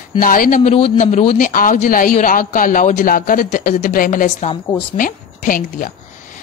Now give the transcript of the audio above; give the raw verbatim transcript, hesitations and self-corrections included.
नारे नमरूद, नमरूद ने आग जलाई और आग का अलाव जलाकर हज़रत इब्राहिम अलैहिस्सलाम को उसमें फेंक दिया।